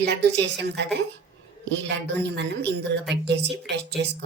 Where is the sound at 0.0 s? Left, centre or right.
Right.